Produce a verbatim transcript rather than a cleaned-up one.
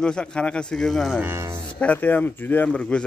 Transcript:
Do'stlar, qanaqa sigirni, mana sifati ham juda ham bir go'zal.